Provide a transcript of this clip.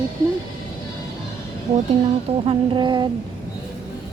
Na. Buti ng 200.